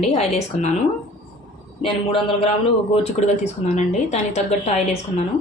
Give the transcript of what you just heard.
Oil వేసుకున్నాను. నేను 300 గ్రాములు గోరుచిక్కుడుకాయలు తీసుకున్నానండి. దానికి తగ్గట్టు ఆయిల్ వేసుకున్నాను.